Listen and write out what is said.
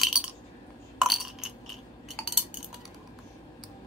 (no speech)